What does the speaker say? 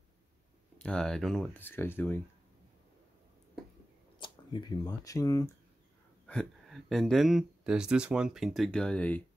I don't know what this guy's doing. Maybe marching. And then there's this one painted guy I